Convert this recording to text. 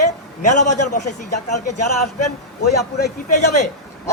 মেলা বাজার বসাইছি, যা কালকে যারা আসবেন ওই আপুরাই কি পেয়ে যাবে?